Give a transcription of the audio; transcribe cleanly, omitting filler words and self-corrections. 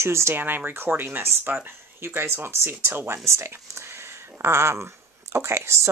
Tuesday and I'm recording this, but you guys won't see it till Wednesday. Okay, so.